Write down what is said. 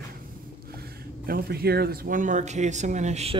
Over here, there's one more case I'm going to show.